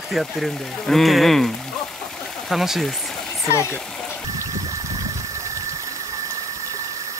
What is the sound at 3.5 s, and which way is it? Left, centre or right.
Speech, left.